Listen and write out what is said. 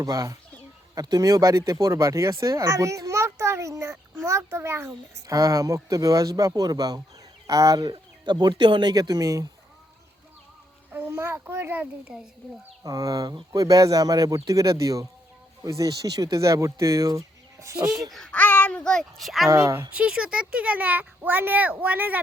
পড়বা, আর তুমিও বাড়িতে পড়বা, ঠিক আছে? আর আমি মক্তবে না, মক্তবে আহম। হ্যাঁ, মক্তবে আসবা, পড়বাও। আর তা ভর্তি হও নাই কে তুমি? মা কইরা দিতে। কই বেজা আমারে ভর্তি করে দিও, ওই যে শিশুতে যায় ভর্তি হইও। আর আমি কই, আমি শিশুতে থেকে না ওয়ানে ওয়ানে।